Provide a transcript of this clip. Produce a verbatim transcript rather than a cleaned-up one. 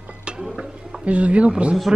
Я же вино просто.